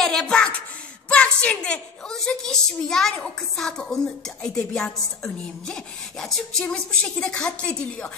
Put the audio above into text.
Bak. Bak şimdi olacak iş mi yani o kısaltma, onun edebiyat önemli. Ya Türkçemiz bu şekilde katlediliyor.